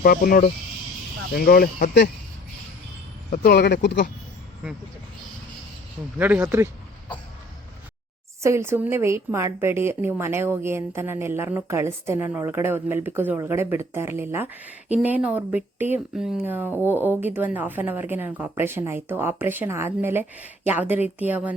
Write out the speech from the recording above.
ಪಾಪ ನೋಡು ಹೆಂಗವಳೆ. ಹತ್ತೆ ಹತ್ತು, ಒಳಗಡೆ ಕೂತ್ಕೋ. ಹ್ಞೂ ಹ್ಞೂ ನಡಿ, ಹತ್ರಿ. ಸೊ ಇಲ್ಲಿ ಸುಮ್ಮನೆ ವೆಯ್ಟ್ ಮಾಡಬೇಡಿ, ನೀವು ಮನೆಗೆ ಹೋಗಿ ಅಂತ ನಾನು ಎಲ್ಲರನ್ನೂ ಕಳಿಸ್ದೆ ನಾನು ಒಳಗಡೆ ಹೋದ್ಮೇಲೆ, because ಒಳಗಡೆ ಬಿಡ್ತಾ ಇರಲಿಲ್ಲ. ಇನ್ನೇನು ಅವ್ರು ಬಿಟ್ಟು ಹೋಗಿದ್ದು ಒಂದು ಹಾಫ್ ಆನ್ ಅವರ್ಗೆ ನನಗೆ ಆಪ್ರೇಷನ್ ಆಯಿತು. ಆಪ್ರೇಷನ್ ಆದಮೇಲೆ ಯಾವುದೇ ರೀತಿಯ ಒಂದು.